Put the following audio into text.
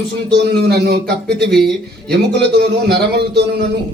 మాంసంతోను నువ్వు నన్ను కప్పితివి, ఎముకలతోనూ నరములతోనూ నన్ను.